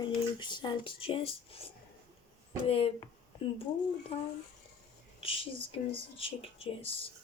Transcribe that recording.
Yükselteceğiz. Ve buradan çizgimizi çekeceğiz.